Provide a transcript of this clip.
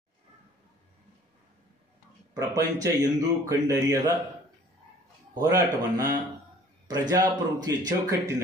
ಪ್ರಪಂಚ ಎಂದೂ ಕಂಡರಿಯದ ಹೋರಾಟವನ್ನು ಪ್ರಜಾಪ್ರಭುತ್ವ ಚೌಕಟ್ಟಿನಲ್ಲಿ.